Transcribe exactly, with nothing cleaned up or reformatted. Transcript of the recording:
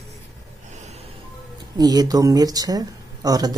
ये दो मिर्च है और अदरक।